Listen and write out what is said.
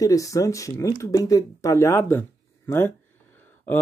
interessante, muito bem detalhada, né?